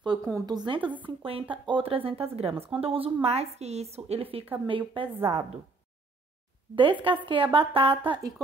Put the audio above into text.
Foi com 250 ou 300 gramas. Quando eu uso mais que isso, ele fica meio pesado. Descasquei a batata e